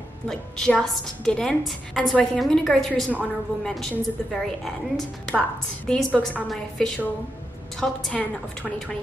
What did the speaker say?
Like, just didn't. And so I think I'm gonna go through some honorable mentions at the very end, but these books are my official top 10 of 2022.